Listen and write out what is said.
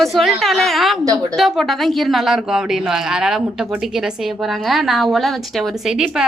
சொல்லிட்டாலே முட்டை போட்டாதான் கீரை நல்லா இருக்கும் அப்படின்னுவாங்க. அதனால முட்டை போட்டு கீரை செய்ய போறாங்க. நான் ஒலை வச்சுட்டேன் ஒரு சைடு. இப்போ